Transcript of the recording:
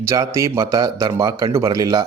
ಜಾತಿ, ಮತ, ಧರ್ಮ ಕಂಡುಬರಲಿಲ್ಲ.